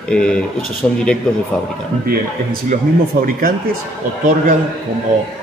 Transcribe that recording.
Esos son directos de fábrica, ¿no? Bien, es decir, los mismos fabricantes otorgan como